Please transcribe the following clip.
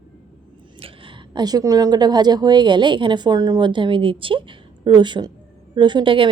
আর শুকনো লঙ্কাটা ভাজা হয়ে গেলে এখানে ফোড়নের মধ্যে আমি দিচ্ছি রসুন। রসুনটাকে আমি